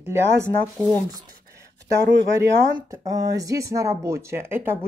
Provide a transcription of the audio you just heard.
Для знакомств. Второй вариант здесь на работе. Это